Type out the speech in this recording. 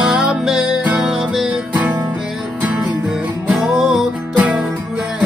雨雨降れ降れもっと降れ。